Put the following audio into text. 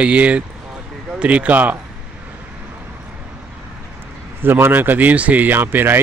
ये तरीका ज़माना कदीम से यहाँ पे राइज।